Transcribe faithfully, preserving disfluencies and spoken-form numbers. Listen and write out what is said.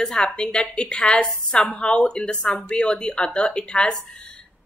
Is happening that it has somehow, in the some way or the other, it has.